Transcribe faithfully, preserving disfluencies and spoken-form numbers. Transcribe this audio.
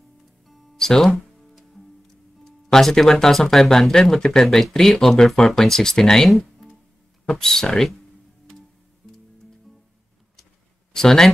So, positive one thousand five hundred multiplied by three over four point six nine. Oops, sorry. So, nine.